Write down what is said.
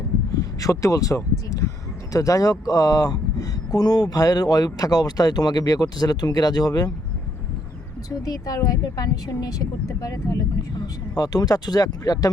সত্যি বলছো? জি। তো যাই হোক, কোনো ভাইয়ের ওয়াইফ থাকা অবস্থায় তোমাকে বিয়ে করতে চাইলে তুমি কি রাজি হবে? যদি তার ওয়াইফের পারমিশন নিয়ে এসে করতে পারে তাহলে কোনো সমস্যা নেই। তুমি চাচ্ছ যে একটা।